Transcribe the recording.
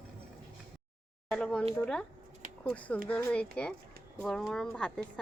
Hello বন্ধুরা, খুব সুন্দর হয়েছে গরম গরম ভাতের সাথে।